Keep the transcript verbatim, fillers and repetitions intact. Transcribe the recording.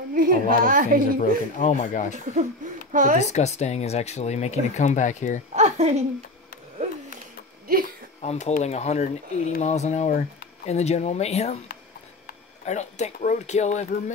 A lot of things are broken. Oh my gosh. The Disgusting is actually making a comeback here. I'm pulling a hundred eighty miles an hour in the General Mayhem. I don't think Roadkill ever made.